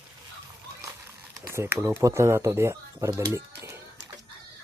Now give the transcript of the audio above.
So pulupot na nato diya para dali.